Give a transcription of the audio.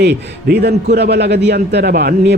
ரீதன் குரபலகதி அந்தரப. அந்நிய.